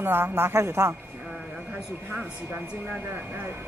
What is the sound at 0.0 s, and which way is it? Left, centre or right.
Speech, right.